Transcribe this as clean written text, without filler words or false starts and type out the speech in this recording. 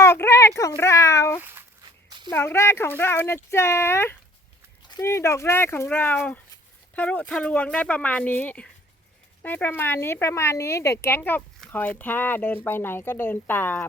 อกแรกของเรา ดอกแรกของเรานะจ๊ะ นี่ดอกแรกของเรา ทะลุทะลวงได้ประมาณนี้ ได้ประมาณนี้ประมาณนี้เด็กแก๊งก็คอยท่าเดินไปไหนก็เดินตาม